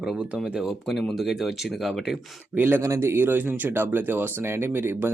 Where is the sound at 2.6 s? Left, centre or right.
Right.